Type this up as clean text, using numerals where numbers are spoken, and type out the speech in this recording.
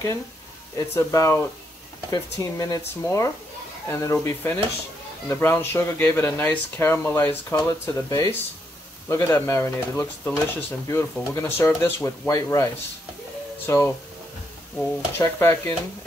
It's about 15 minutes more and it'll be finished. And the brown sugar gave it a nice caramelized color to the base. Look at that marinade. It looks delicious and beautiful. We're going to serve this with white rice. So we'll check back in.